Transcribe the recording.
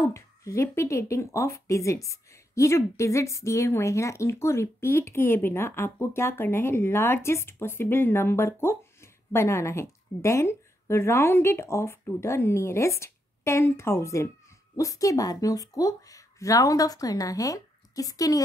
Repeating of digits. ये जो digits दिए हुए हैं ना, इनको रिपीट किए बिना आपको क्या करना है, largest possible number को बनाना है। Then round it off to the nearest 10,000। उसके बाद में उसको राउंड ऑफ करना है किसके नियर।